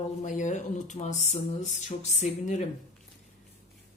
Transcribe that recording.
Olmayı unutmazsanız çok sevinirim.